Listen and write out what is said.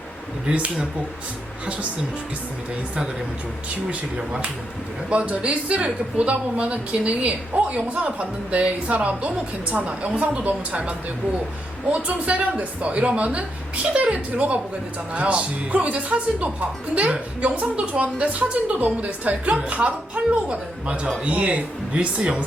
릴스는 꼭 하셨으면 좋겠습니다. 인스타그램을 좀 키우시려고 하시는 분들은. 맞아. 릴스를 이렇게 보다 보면은 기능이 영상을 봤는데 이 사람 너무 괜찮아. 영상도 너무 잘 만들고 좀 세련됐어. 이러면은 피드를 들어가 보게 되잖아요. 그치. 그럼 이제 사진도 봐. 근데 영상도 좋았는데 사진도 너무 내 스타일. 그럼 바로 팔로우가 되는 거야. 맞아. 이게 릴스.